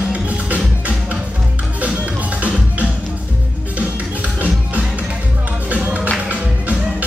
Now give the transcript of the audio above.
(no speech)